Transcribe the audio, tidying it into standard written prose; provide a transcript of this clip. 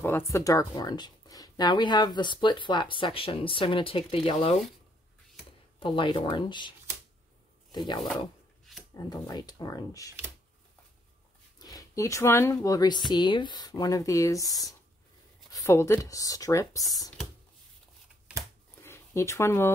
Well, that's the dark orange. Now we have the split flap section. So I'm going to take the yellow, the light orange, the yellow, and the light orange. Each one will receive one of these folded strips. Each one will